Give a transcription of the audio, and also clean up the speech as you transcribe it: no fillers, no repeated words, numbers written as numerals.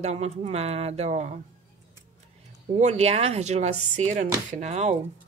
Dar uma arrumada, ó. O olhar de laceira no final.